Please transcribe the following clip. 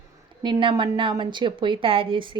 నిన్న మొన్న మంచిగా పొయ్యి తయారు చేసి.